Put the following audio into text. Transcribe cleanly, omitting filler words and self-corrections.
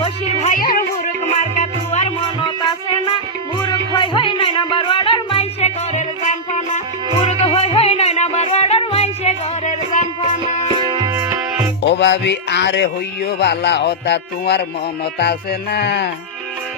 Bocir báiyor muruk marka tuáñr monot asé na? Muruk hoi hoi 9 nombor wardor maincé gorér zanfana. Muruk hoi hoi 9 nombor wardor maincé gorér zanfana. Ó bábi, añáre hoiyó bála hotá tuáñr monot asé na?